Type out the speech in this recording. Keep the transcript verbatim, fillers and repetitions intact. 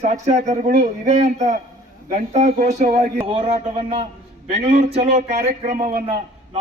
ಸಾಕ್ಷ್ಯಾಧಾರಗಳು ಇದೆ ಅಂತ ಘಂಟಾಘೋಷವಾಗಿ ಹೋರಾಟವನ್ನ, ಬೆಂಗಳೂರು ಚಲೋ ಕಾರ್ಯಕ್ರಮವನ್ನ.